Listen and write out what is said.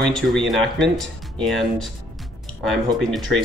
Going to reenactment, and I'm hoping to trace.